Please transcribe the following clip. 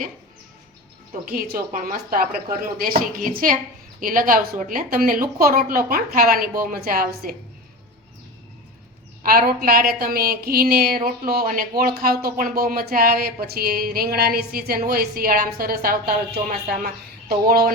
તો ઘી જો પણ મસ્ત આપણે ઘરનું દેશી ઘી છે એ લગાવશું એટલે તમને લુખ્ખો રોટલો પણ ખાવાની બહુ મજા આવશે. આ રોટલા અરે તમે ઘીને રોટલો અને ગોળ ખાવ તો પણ બહુ મજા આવે. પછી રીંગણાની સિઝન હોય, શિયાળામાં સરસ આવતા હોય, ચોમાસામાં તો ઓળો.